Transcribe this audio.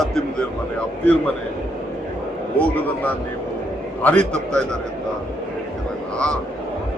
ತಿಮ್ಮದೇವ್ರ ಮನೆ, ಅಬ್ದೀರ್ ಮನೆ ಹೋಗೋದನ್ನ ನೀವು ದಾರಿ ತಪ್ತಾ ಇದ್ದಾರೆ ಅಂತ ಹೇಳ್ತೀರಲ್ಲ.